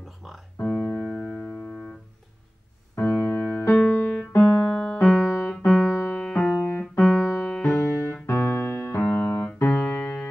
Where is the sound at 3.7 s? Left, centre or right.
Left.